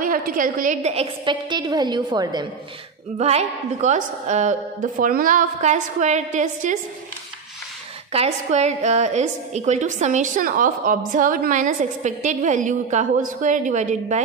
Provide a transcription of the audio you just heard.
We have to calculate the expected value for them. Why? Because the formula of chi-square test is chi-square is equal to summation of observed minus expected value ka whole square divided by.